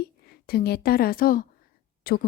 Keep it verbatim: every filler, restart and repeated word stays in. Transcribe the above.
등에 따라서 조금.